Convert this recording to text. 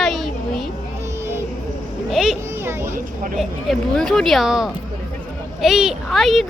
I V A 뭔 소리야? A I.